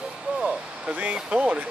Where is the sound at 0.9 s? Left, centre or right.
Right.